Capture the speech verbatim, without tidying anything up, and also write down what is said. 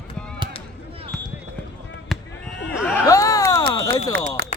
와, 나이스.